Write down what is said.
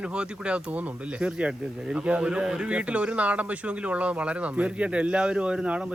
അനുഭവത്തിൽ കൂടി അത് തോന്നുന്നുണ്ട് അല്ലേ? തീർച്ചയായിട്ടും, തീർച്ചയായിട്ടും. എനിക്ക് ഒരു വീട്ടിൽ ഒരു നാടൻ പശുവെങ്കിലും ഉള്ളത് വളരെ നന്നായി. തീർച്ചയായിട്ടും എല്ലാവരും ഒരു നാടൻ.